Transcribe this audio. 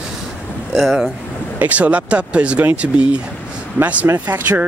ExoLaptop is going to be mass manufactured.